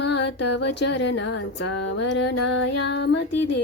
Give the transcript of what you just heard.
तव चरणांचा वरणाया मती.